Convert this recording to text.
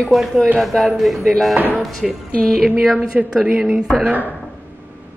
Cuarto de la tarde, de la noche, y he mirado mis stories en Instagram.